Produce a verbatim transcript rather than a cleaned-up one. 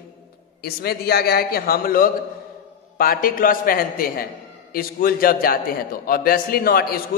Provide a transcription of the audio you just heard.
इसमें दिया गया है कि हम लोग पार्टी क्लॉथ्स पहनते हैं स्कूल जब जाते हैं, तो obviously not. School.